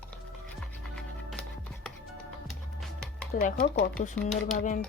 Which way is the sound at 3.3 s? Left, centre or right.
Left.